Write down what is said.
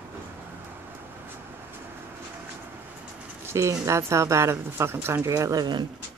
See, that's how bad of the fucking country I live in.